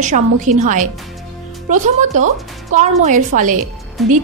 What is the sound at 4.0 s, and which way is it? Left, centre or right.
Speech, centre.